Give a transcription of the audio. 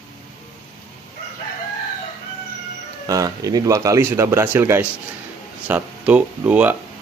Nah, ini dua kali sudah berhasil guys. 1, 2.